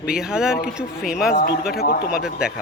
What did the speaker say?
বেহালার কিছু ফেমাস দুর্গা ঠাকুর তোমাদের দেখা।